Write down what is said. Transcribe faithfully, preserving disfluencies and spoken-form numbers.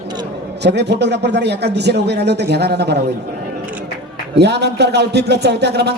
सगळे फोटोग्राफर जरा एकाच दिशेने उभे राहिले होते, घेणाऱ्यांना बरा होईल. यानंतर गावठीतलं चौथ्या क्रमांक.